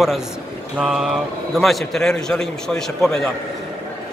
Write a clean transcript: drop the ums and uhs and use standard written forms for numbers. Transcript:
Poraz na domaćem terenu i želim im što više pobeda.